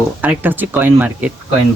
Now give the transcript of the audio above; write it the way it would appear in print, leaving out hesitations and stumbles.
আরেকটা হচ্ছে coin market, coin.